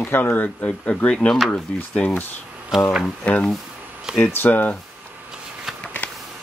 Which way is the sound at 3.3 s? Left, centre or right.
Left.